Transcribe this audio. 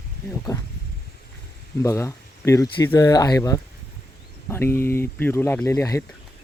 हे हो का, बघा, पेरूचीच आहे बाग आणि पेरू लागलेले आहेत.